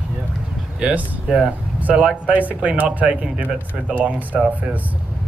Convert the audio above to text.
Yes? Yeah. So like basically not taking divots with the long stuff is